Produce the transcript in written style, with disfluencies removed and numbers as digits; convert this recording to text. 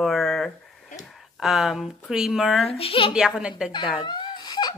Or creamer. Hindi ako nagdagdag.